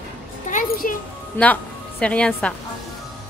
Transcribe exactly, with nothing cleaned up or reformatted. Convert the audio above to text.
T'as rien touché? Non, c'est rien ça.